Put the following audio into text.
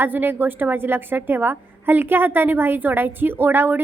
अजून एक गोष्ट माझी लक्षात ठेवा, हलक्या हाताने बाही जोडायची, ओढाओढी.